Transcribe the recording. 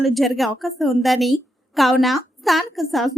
జరిగే అవకాశం ఉందని, కావున స్థానిక శాసన